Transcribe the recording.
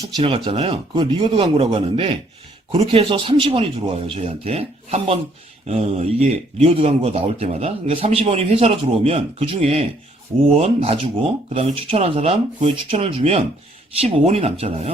쑥 지나갔잖아요. 그거 리워드 광고라고 하는데 그렇게 해서 30원이 들어와요, 저희한테. 한번 이게 리워드 광고가 나올 때마다. 그러니까 30원이 회사로 들어오면 그 중에 5원 놔주고 그 다음에 추천한 사람 그에 추천을 주면 15원이 남잖아요.